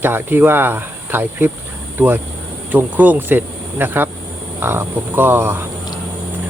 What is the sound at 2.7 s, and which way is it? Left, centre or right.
Speech, right.